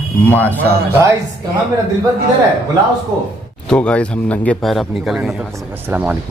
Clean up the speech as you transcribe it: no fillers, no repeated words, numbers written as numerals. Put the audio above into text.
माशाअल्लाह। गाइस कहाँ मेरा दिलबर किधर है, बुलाओ उसको। तो गाइस हम नंगे पैर अब निकल गए यहाँ से। अस्सलाम वालेकुम।